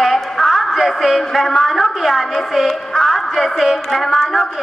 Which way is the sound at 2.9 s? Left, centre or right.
Centre.